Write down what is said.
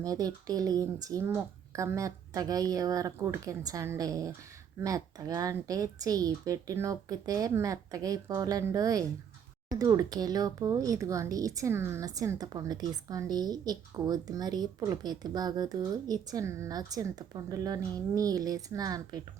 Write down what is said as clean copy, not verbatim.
మీద ఎట్టి వెలిగించి ముక్క మెత్తగా అయ్యే వరకు ఉడికించండి. మెత్తగా అంటే చెయ్యి పెట్టి నొక్కితే మెత్తగా అయిపోవాలండి. అది ఉడికేలోపు ఇదిగోండి ఈ చిన్న చింతపండు తీసుకోండి. ఎక్కువ వద్దు మరి, పులుపు అయితే బాగోదు. ఈ చిన్న చింతపండులోని నీళ్ళేసి నానపెట్టుకోండి.